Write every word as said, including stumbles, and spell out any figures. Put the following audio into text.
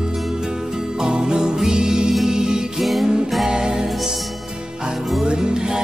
On a weekend pass, I wouldn't have.